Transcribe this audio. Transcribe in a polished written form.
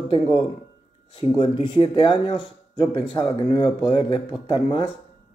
Tengo 57 años, yo pensaba que no iba a poder despostar más.